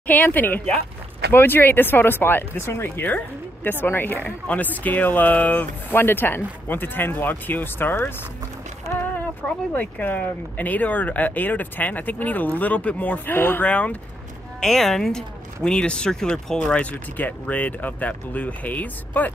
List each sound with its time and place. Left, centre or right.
0.0 s speech: left
9.1 s speech: left
14.6 s speech: centre; by 19.3 s left